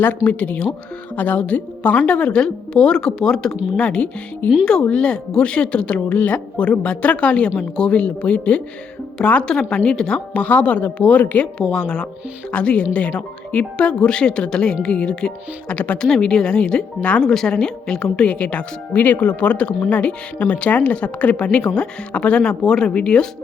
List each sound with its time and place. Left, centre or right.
0.3 s speech: left; by 3.6 s centre
3.8 s a woman's voice: left
9.5 s a woman's voice: centre
10.3 s speech: left
11.7 s a woman's voice: left
16.0 s speech: centre
16.2 s a woman's voice: left
17.2 s a woman's voice: centre
18.3 s a woman's voice: left